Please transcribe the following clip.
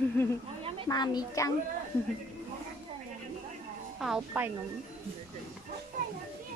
マミちゃん。あ、おっぱい飲む。